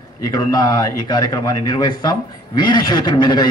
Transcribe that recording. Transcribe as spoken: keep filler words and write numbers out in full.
ఇక్కడున్న ఈ కార్యక్రమాన్ని నిర్వహిస్తాం. వీరి చేతుల మీదుగా.